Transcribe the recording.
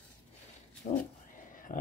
Oh.